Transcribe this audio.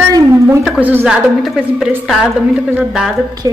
E muita coisa usada, muita coisa emprestada, muita coisa dada, porque